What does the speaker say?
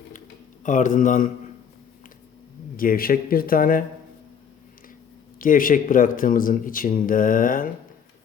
Ardından gevşek bir tane. Gevşek bıraktığımızın içinden.